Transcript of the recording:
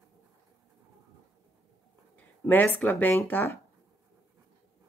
Mescla bem, tá?